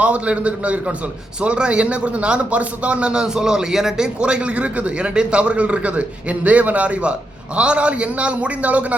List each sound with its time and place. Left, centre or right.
0.0 s speech: right